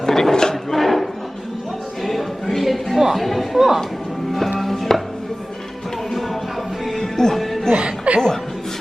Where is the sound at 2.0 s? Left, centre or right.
Centre.